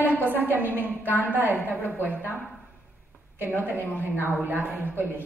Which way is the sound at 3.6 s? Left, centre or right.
Right.